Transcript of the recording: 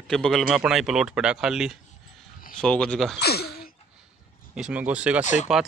के बगल में अपना ही प्लॉट पड़ा खाली 100 गज का, इसमें गोसे का सही पात।